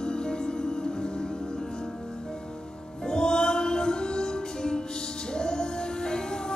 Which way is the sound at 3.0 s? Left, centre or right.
Left.